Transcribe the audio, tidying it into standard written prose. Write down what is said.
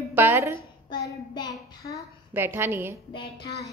पर बैठा, बैठा नहीं है, बैठा।